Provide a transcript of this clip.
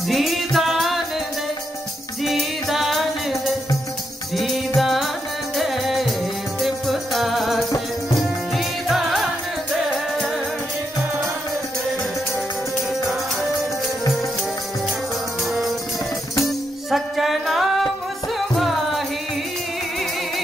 जी दान दे, जी दान दे, जी दान दे, तृपता से जी दान दे। सच्चा नाम समाही।